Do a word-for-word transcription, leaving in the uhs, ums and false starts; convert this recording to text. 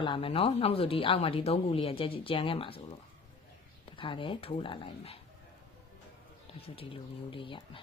လာမယ်နော်နောက်ဆိုဒီအောက်မှာဒီသုံးခုလေးကကြက်ကြံခဲ့မှာဆိုလို့တခါတည်းထိုးလာလိုက်မယ်ဒါဆိုဒီလိုမျိုးလေးရမယ်။